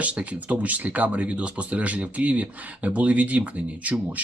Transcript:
Такі, в тому числі камери відеоспостереження в Києві, були відімкнені. Чому?